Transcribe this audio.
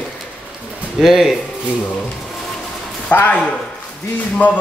Yeah. You know. Fire. These mother.